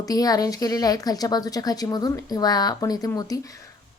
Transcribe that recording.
हे अरेंज केलेले आहेत. खालच्या बाजूच्या खाचीमधून आपण इथे मोती.